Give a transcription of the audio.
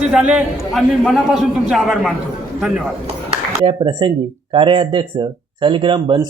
झाले. आम्ही मनापासून तुमचे आभार मानतो. धन्यवाद. त्या प्रसंगी कार्याध्यक्ष शालिग्राम.